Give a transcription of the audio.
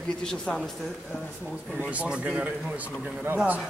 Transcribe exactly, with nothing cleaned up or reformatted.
dvije tisuće osamnaeste. Smo uspjeli Imali smo, gener- imali smo generalicu. Da.